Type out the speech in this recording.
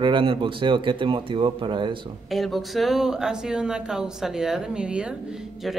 En el boxeo, ¿qué te motivó para eso? El boxeo ha sido una causalidad de mi vida. Yo